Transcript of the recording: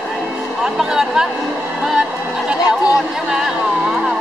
อ๋อบังเอิญว่าบังเอิญอาจารย์แอ๋วโอนใช่ไหมอ๋อ